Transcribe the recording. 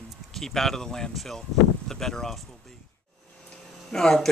Keep out of the landfill, the better off we'll be. No, I